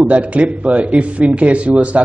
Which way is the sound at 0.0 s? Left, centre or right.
Right.